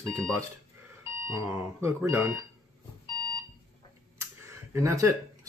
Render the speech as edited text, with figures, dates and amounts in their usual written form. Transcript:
Leak and bust. Oh, look, we're done. And that's it.